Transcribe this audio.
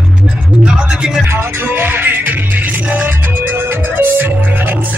रात के हाथों की गली से।